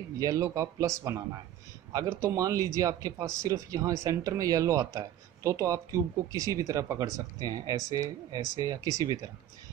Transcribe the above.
Yellow का plus बनाना है। अगर तो मान लीजिए आपके पास सिर्फ यहाँ सेंटर में येलो आता है तो आप क्यूब को किसी भी तरह पकड़ सकते हैं, ऐसे ऐसे या किसी भी तरह।